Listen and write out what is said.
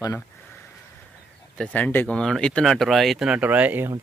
نا۔ تے سینٹے کوں میں ہݨ اتنا ٹرائے، اتنا ٹرائے، اے ہݨ۔